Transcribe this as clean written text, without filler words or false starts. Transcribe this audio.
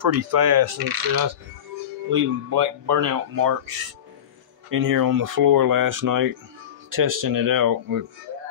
Pretty fast, and I was leaving black burnout marks in here on the floor last night, testing it out. But